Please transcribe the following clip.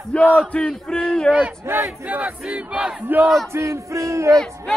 Ja till frihet! Nej till vaccinpass! Ja till frihet!